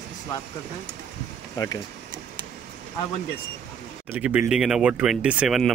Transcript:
Swap करते हैं। Okay. I have one guest. की बिल्डिंग है ना, वो 27।